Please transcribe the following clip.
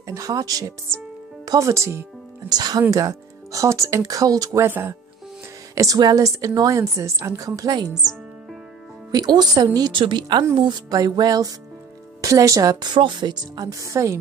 And hardships, poverty and hunger, hot and cold weather, as well as annoyances and complaints. We also need to be unmoved by wealth, pleasure, profit and fame.